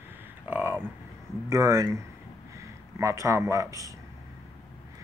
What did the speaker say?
during my time lapse.